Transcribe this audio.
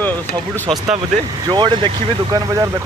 ସବୁଠୁ ଶସ୍ତା ବୋଧେ। ଯୋଉଠି ଦେଖିବେ ଦୋକାନ ବଜାର। ଦେଖ।